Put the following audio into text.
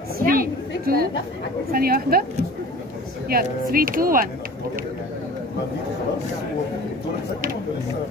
3 2، ثانية واحدة، يلا 3 2 1.